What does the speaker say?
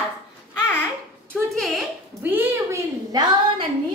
And today we will learn a new